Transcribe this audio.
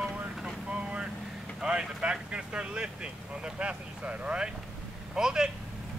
Forward, come forward. All right, the back is gonna start lifting on the passenger side, all right? Hold it.